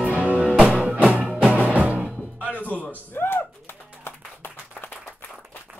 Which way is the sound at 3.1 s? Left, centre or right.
Left.